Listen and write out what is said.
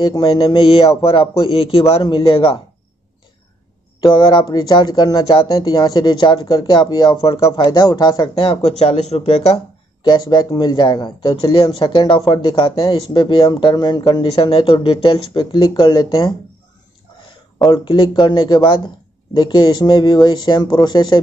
एक महीने में ये ऑफ़र आपको एक ही बार मिलेगा। तो अगर आप रिचार्ज करना चाहते हैं तो यहाँ से रिचार्ज करके आप ये ऑफ़र का फ़ायदा उठा सकते हैं, आपको 40 रुपये का कैशबैक मिल जाएगा। तो चलिए हम सेकंड ऑफ़र दिखाते हैं। इसमें भी हम term and condition है तो डिटेल्स पे क्लिक कर लेते हैं और क्लिक करने के बाद देखिए इसमें भी वही सेम प्रोसेस है।